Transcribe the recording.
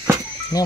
Nếu.